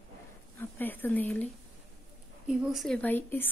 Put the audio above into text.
Aperta nele e você vai